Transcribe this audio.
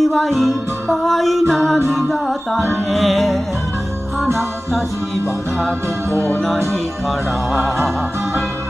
はいっぱい涙ため、あなたしばらく来ないから。